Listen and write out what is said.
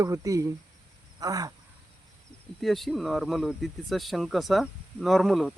होती ती अशी नॉर्मल होती, तिचा शंख असा नॉर्मल होता.